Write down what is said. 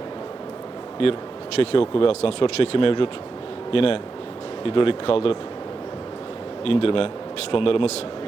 Bir çeki oku ve asansör çeki mevcut. Yine hidrolik kaldırıp indirme pistonlarımız.